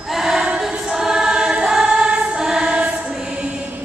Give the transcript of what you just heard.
At the twilight's last gleaming.